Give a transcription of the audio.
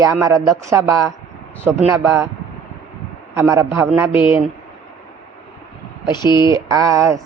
આ મારા દક્ષાબા, શોભનાબા, આ મારા ભાવનાબેન, પછી આ.